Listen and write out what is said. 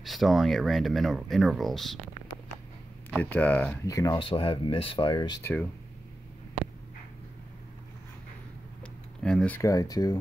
Stalling at random intervals. You can also have misfires too. And this guy too.